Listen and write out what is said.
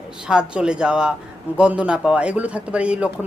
স্বাদ চলে যাওয়া, গন্ধ না পাওয়া, এগুলো থাকতে পারে। এই লক্ষণ।